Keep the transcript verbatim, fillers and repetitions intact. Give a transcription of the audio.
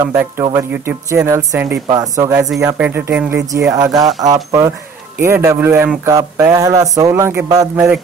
Back to our YouTube channel Sandy Pass. So guys, यहाँ पे entertain लीजिए आगा आप A W M का पहला सोलह के बाद मेरे।